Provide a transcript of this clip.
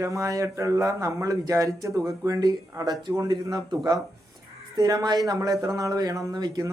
സ്ഥിരമായിട്ടുള്ള നമ്മൾ വിചാരിച്ച തുകയ്ക്ക് വേണ്ടി അടച്ചുകൊണ്ടിരുന്ന തുക സ്ഥിരമായി നമ്മൾ എത്ര നാൾ വേണമെന്ന് വെക്കുന്നു.